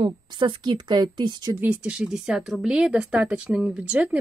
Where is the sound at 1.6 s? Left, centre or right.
Centre.